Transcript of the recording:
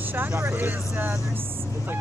Chakra is, there's